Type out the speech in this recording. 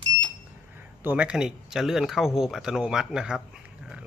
ตัว mechanic จะเลื่อนเข้า home อัตโนมัตินะครับ